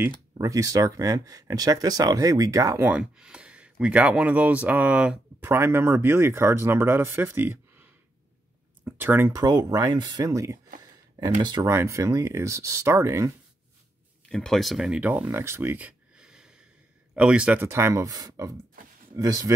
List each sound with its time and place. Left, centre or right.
0.4 s speech: centre
8.8 s speech: centre
10.8 s a sound: centre
11.4 s speech: centre
14.3 s speech: centre